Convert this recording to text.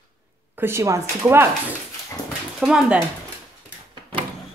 Because she wants to go out. Come on then.